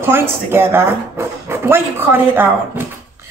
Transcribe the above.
Points together. When you cut it out,